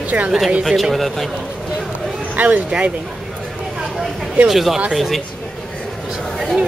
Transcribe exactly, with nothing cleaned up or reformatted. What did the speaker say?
We took a picture with that thing. I was driving. It was She was all awesome. crazy.